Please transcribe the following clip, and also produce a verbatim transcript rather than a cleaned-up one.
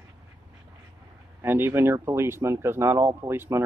And even your policemen, because not all policemen